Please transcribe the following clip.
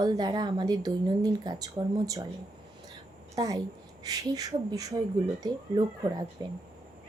দ্বারা আমাদের দৈনন্দিন কাজকর্ম চলে। তাই সেই সব বিষয়গুলোতে লক্ষ্য রাখবেন।